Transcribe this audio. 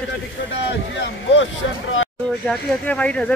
तो जाते जाते हमारी नज़र।